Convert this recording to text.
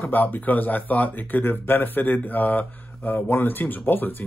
About because I thought it could have benefited one of the teams or both of the teams.